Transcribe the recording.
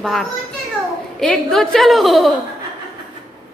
बाहर। एक दो चलो।